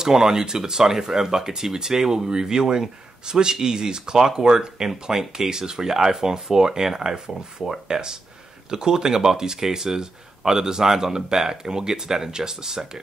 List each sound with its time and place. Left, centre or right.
0.0 s speech: centre